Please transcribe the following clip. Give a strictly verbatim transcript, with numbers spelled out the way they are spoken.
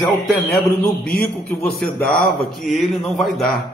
É o tenébrio no bico que você dava que ele não vai dar.